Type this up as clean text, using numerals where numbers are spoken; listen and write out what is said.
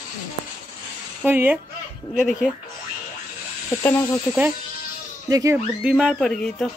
और ये देखिए सत्यानाश हो चुका है। देखिए बीमार पड़ गई तो।